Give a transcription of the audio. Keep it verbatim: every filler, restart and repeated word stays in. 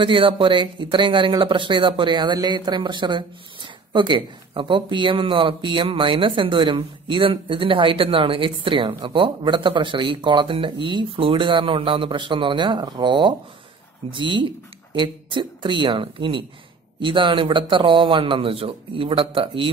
ചെയ്താൽ പോരെ? ഇത്രയും കാര്യങ്ങളുടെ പ്രഷർ ചെയ്താൽ പോരെ? അതല്ലേ ഇത്രയും പ്രഷർ? ഓക്കെ, അപ്പോൾ പി എം എന്ന് പറഞ്ഞ P M minus എന്ത് വരും? ഇത് ഇതിന്റെ ഹൈറ്റ് എന്താണ്? എച്ച് ത്രീ ആണ്. അപ്പോൾ ഇവിടുത്തെ പ്രഷർ, ഈ കോളത്തിന്റെ ഈ ഫ്ലൂയിഡ് കാരണം ഉണ്ടാവുന്ന പ്രഷർ എന്ന് പറഞ്ഞാൽ raw G H three ആണ്. ഇനി ഇതാണ് ഇവിടുത്തെ റോ വൺ എന്ന് വെച്ചോ. ഇവിടത്തെ ഈ.